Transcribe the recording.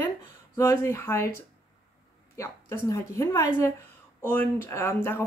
Soll sie halt, ja, das sind halt die Hinweise und darauf.